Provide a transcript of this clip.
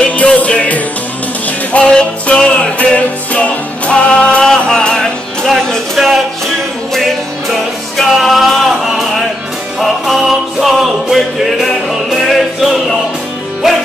In your game. She holds her head so high, like a statue in the sky. Her arms are wicked and her legs are long. When